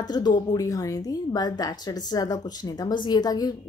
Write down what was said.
मात्र 2 पूड़ी खानी थी, बस that's it, इससे ज़्यादा कुछ नहीं था। बस ये था कि।